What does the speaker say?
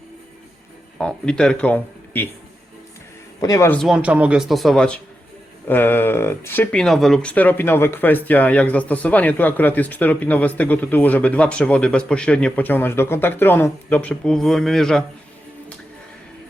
O, literką I. Ponieważ złącza mogę stosować trzypinowe lub czteropinowe, kwestia jak zastosowanie. Tu akurat jest czteropinowe z tego tytułu, żeby dwa przewody bezpośrednio pociągnąć do kontaktronu, do przepływomierza.